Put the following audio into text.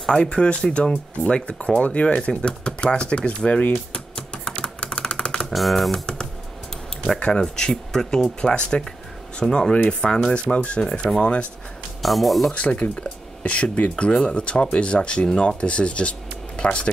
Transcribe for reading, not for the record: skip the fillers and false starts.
I personally don't like the quality of it. I think the plastic is very that kind of cheap brittle plastic. So I'm not really a fan of this mouse, if I'm honest. And what looks like it should be a grill at the top is actually not. This is just plastic.